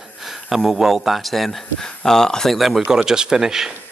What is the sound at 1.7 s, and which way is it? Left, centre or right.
Speech, centre.